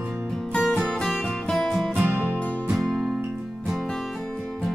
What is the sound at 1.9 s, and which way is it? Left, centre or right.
Music, right.